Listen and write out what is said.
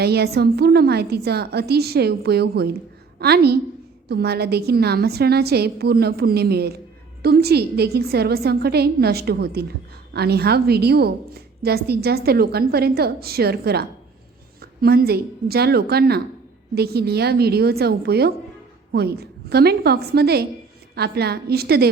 या संपूर्ण माहितीचा अतिशय उपयोग होईल आणि तुम्हाला देखील नामस्मरणाचे पूर्ण पुण्य मिळेल. तुमची देखील सर्व संकटे नष्ट होतील. आणि हा व्हिडिओ जास्तीत जास्त लोकांपर्यंत शेअर करा, म्हणजे ज्या लोकांना देखील या व्हिडिओचा उपयोग होईल. कमेंट बॉक्समध्ये आपला इष्टदेव.